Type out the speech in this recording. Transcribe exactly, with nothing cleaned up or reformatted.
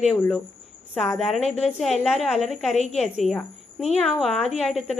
ഉള്ളൂ. സാധാരണ ഇത് വെച്ച് എല്ലാവരും അലറി കരയുകയാ ചെയ്യുക. നീ ആവും ആദ്യമായിട്ട് ഇത്ര.